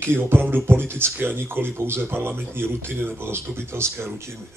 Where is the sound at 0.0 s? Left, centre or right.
Right.